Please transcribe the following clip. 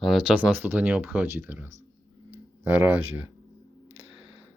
Ale czas nas tutaj nie obchodzi teraz. Na razie.